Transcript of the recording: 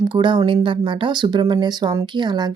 కూడా ఉన్నిందనమాట సుబ్రహ్మణ్య స్వామికి. అలాగే.